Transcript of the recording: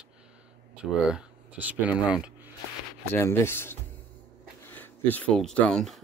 to spin them round. Because then this folds down.